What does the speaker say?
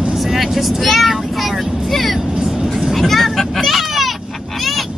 So that just threw me off guard. Because he poops. And I'm a big, big.